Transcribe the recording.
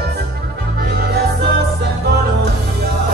Y eso se Colombia.